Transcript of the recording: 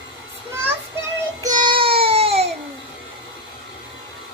Smells very good.